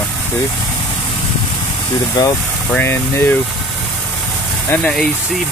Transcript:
See? See the belt? Brand new. And the AC